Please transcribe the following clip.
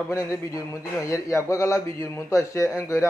Bóinain de video r muúntu no aiyér, yá uggúa kiyólla video r muúntu aiccé, en gorí.